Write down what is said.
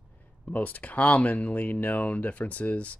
Most commonly known differences.